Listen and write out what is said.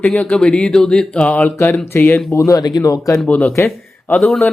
ഒക്കെ വലിയ തോതിൽ ആൾക്കാർ ചെയ്യാൻ പോകുന്നു അല്ലെങ്കിൽ നോക്കാൻ പോകുന്നതൊക്കെ. അതുകൊണ്ട്.